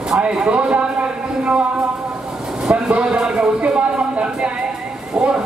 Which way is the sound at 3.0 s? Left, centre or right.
Centre.